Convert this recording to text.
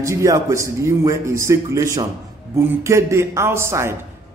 Nigeria kwesịrị inwe in circulation bụ nke dị outside.